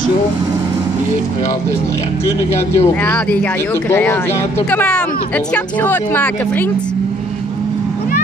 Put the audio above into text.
Zo, die heeft nog altijd, ja, kunnen gaat jokeren. Ja, die gaat jokeren, ja. Kom aan, het gat groot maken, vriend.